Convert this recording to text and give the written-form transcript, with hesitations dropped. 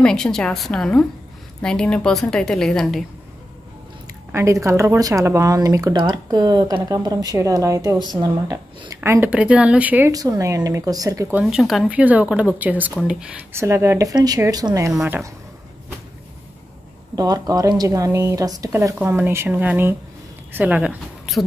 Mention చేస్తున్నాను, 99% అయితే లేదండి. అండ్ ఇది కలర్ కూడా చాలా బాగుంది, మీకు డార్క్ కనకాంబరం షేడ్ అలా అయితే వస్తుందన్నమాట. అండ్ ప్రతి దానిలో షేడ్స్ ఉన్నాయండి, మీకు వచ్చేసరికి కొంచెం కన్ఫ్యూజ్ అవ్వకుండా బుక్ చేసేసుకోండి. సో ఇలాగా డిఫరెంట్ షేడ్స్ ఉన్నాయన్నమాట, డార్క్ ఆరెంజ్ కానీ rust colour combination కానీ. సో ఇలాగా. సో.